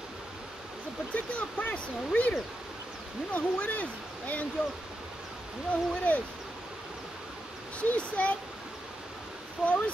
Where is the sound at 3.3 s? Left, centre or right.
Left.